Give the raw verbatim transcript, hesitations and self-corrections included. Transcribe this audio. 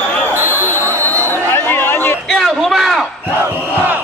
要福报。